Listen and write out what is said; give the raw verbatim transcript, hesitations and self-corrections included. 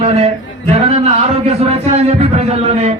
జగనన్న ఆరోగ్య సురక్ష అని చెప్పి ప్రజల్లోనే.